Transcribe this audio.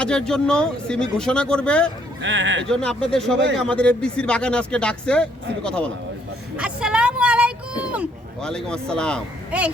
কাজের জন্য সিমি ঘোষণা করবে, এই জন্য আপনাদের সবাইকে আমাদের এফডিসির বাগান আজকে ডাকছে। সিমি, কথা বলো। আসসালামু আলাইকুম। ওয়ালাইকুম আসসালাম। এই।